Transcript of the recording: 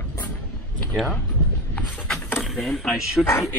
Yeah. Then I should be